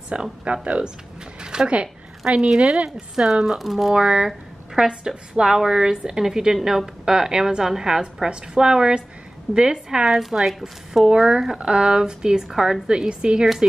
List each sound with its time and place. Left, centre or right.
0.1 s a woman's voice: right; by 3.9 s centre
3.9 s a woman's voice: centre